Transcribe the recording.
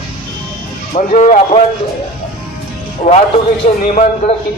म्हणजे आपण वाहतुकीच्या नियमांकडे किती.